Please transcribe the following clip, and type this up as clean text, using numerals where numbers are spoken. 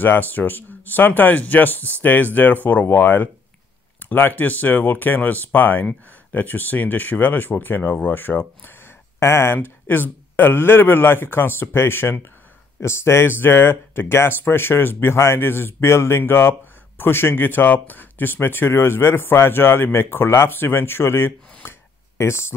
Disastrous. Sometimes it just stays there for a while, like this volcano spine that you see in the Shiveluch volcano of Russia, and is a little bit like a constipation. It stays there, the gas pressure is behind it, is building up, pushing it up. This material is very fragile, it may collapse eventually. It's